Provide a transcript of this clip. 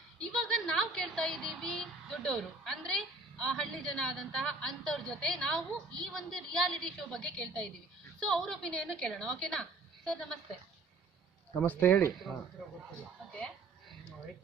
ಇವಾಗ ನಾವು ಕೇಳ್ತಾ ಇದ್ದೀವಿ ದೊಡ್ಡವರು, ಅಂದ್ರೆ ಆ ಹಳ್ಳಿ ಜನ ಆದಂತಹ ಅಂಥವ್ರ ಜೊತೆ ನಾವು ಈ ಒಂದು ರಿಯಾಲಿಟಿ ಶೋ ಬಗ್ಗೆ ಕೇಳ್ತಾ ಇದ್ದೀವಿ. ಸೊ ಅವ್ರ ಒಪಿನಿಯನ್ ಕೇಳೋಣ, ಓಕೆನಾ ಸರ್? ನಮಸ್ತೆ. ನಮಸ್ತೆ, ಹೇಳಿ. ಓಕೆ.